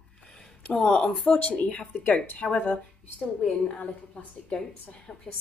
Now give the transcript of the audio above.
Oh, unfortunately, you have the goat. However, you still win our little plastic goat, so help yourself.